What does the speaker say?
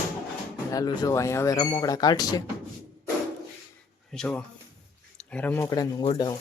લાલુ જો અહીંયા હવે રમકડા કાઢશે. જો, રમકડાનું ગોડાઉન.